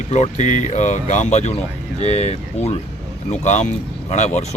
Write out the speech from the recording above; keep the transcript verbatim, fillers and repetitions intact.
પ્લોટથી અ, ગામ બાજુનો જે પુલનું કામ ઘણા વર્ષો.